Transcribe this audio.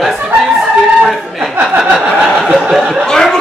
Rest of you stick with me. I'm